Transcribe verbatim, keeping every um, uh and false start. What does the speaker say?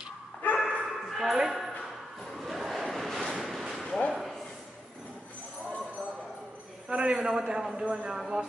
Riley? What? I don't even know what the hell I'm doing now. I've lost.